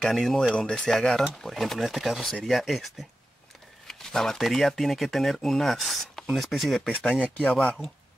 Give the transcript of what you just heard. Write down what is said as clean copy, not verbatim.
Mecanismo de donde se agarra, por ejemplo en este caso sería este. La batería tiene que tener una especie de pestaña aquí abajo.